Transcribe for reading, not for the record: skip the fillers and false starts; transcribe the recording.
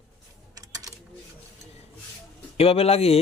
এভাবে লাগিয়ে।